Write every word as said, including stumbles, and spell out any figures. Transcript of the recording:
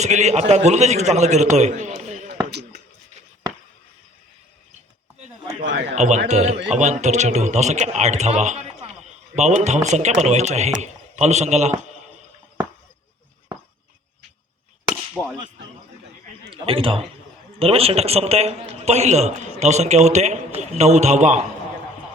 केली, आता गोलंदाजी चांगलं करतोय. अवांतर, अवांतर चेंडू. धावसंख्या आठ धावा. बावन्न धावसंख्या बनवायची आहे पालू संघाला. एक धाव. दरम्यान षटक संपतंय पहिलं. धावसंख्या होते नऊ धावा.